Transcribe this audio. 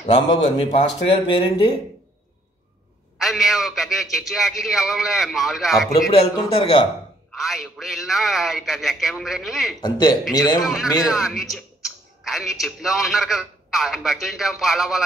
రాంబాబు గారు, మీ పాస్టర్ గారి పేరేంటి? అది మేము పెద్ద చర్చి వాటికి వెళ్ళంలే మామూలుగా. అప్పుడప్పుడు వెళ్తుంటారుగా. ఎప్పుడు వెళ్ళినా అది పెద్ద లెక్క ఏముంది కానీ అంతే. మీరేం మీరు చెప్తా ఉంటున్నారు కదా, దాన్ని బట్టి ఇంకా ఫాలో అవ్వాలి.